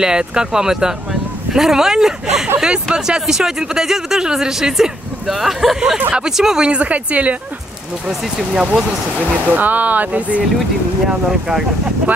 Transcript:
Как вам это? Нормально. Нормально? То есть вот сейчас еще один подойдет, вы тоже разрешите? Да. А почему вы не захотели? Ну, простите, у меня возраст уже не тот. Молодые люди меня на руках.